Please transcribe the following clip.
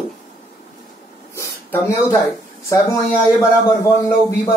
તમને એવું થાય, સાહેબ, હું અહીંયા એ બરાબર 1 લઉં, બી.